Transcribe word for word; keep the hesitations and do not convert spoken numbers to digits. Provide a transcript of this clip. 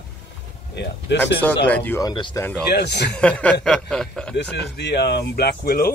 Yeah, this is, I'm so glad um, you understand all yes. This is the um, black willow.